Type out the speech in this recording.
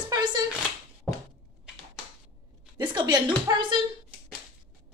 Person. This could be a new person.